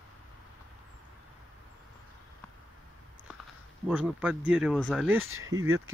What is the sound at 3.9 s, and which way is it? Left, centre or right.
Speech, centre.